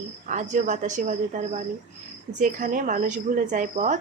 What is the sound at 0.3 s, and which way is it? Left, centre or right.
A woman's voice, right.